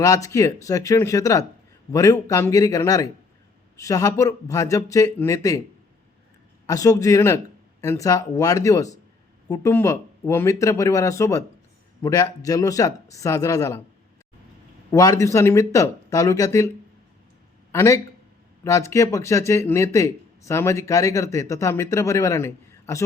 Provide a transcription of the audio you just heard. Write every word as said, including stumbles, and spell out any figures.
राजकीय शैक्षणिक क्षेत्रात भरीव कामगिरी करणारे शहापूर भाजपचे नेते अशोकजी हिरणक यांचा वाढदिवस कुटुंब व मित्रपरिवारासोबत मोठ्या जल्लोषात साजरा झाला. वाढदिवसानिमित्त तालुक्यातील अनेक राजकीय पक्षाचे नेते, सामाजिक कार्यकर्ते तथा मित्रपरिवाराने अशोक.